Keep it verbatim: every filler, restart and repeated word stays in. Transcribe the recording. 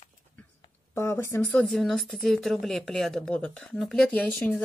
По восемьсот девяносто девять рублей пледы будут. Но плед я еще не